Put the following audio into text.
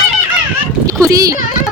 কি খুশি।